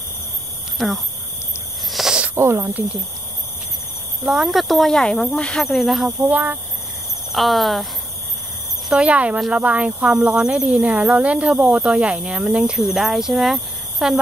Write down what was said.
เอา โอ้ร้อนจริงๆ ร้อนก็ตัวใหญ่มากๆเลยนะคะ เพราะว่า ตัวใหญ่มันระบายความร้อนได้ดีนะคะเราเล่นเทอร์โบตัวใหญ่เนี่ยมันยังถือได้ใช่ไหม